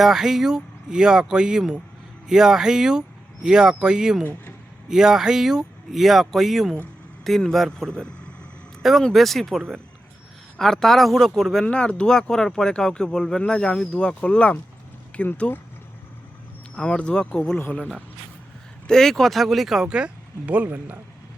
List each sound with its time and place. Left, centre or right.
0.0 s speech: centre
8.8 s speech: centre
11.6 s speech: centre
16.7 s speech: centre
17.6 s speech: left
18.9 s speech: centre
20.5 s speech: right